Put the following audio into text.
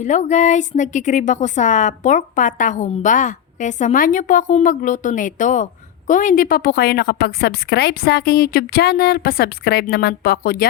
Hello guys! Nagkikrib ako sa pork pata humba. Kaya samahan niyo po akong magluto nito. Kung hindi pa po kayo nakapag-subscribe sa aking YouTube channel, pasubscribe naman po ako dyan.